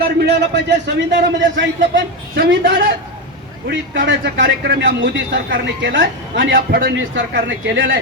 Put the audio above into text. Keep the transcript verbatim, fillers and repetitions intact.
मिळाला पाहिजे संविधानामध्ये सांगितलं, पण संविधानच उडीत काढायचा कार्यक्रम या मोदी सरकारने केलाय आणि या फडणवीस सरकारने केलेला आहे.